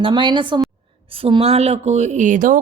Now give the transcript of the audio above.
అందమైన సుమాలకు ఏదో.